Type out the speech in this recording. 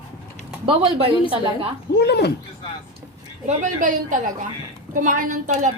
Bawal ba yun talaga? Oo naman. Bawal ba yun talaga? Kumain ng talaba.